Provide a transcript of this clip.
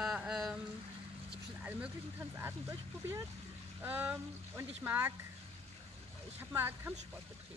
Ich habe schon alle möglichen Tanzarten durchprobiert. Und ich habe mal Kampfsport betrieben.